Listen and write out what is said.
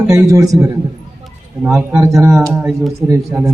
ಕೈ ಜೋಡಿಸಿದ್ದಾರೆ, ನಾಲ್ಕಾರು ಜನ ಕೈ ಜೋಡಿಸಿದ್ರೆ ಈ ಶಾಲೆ.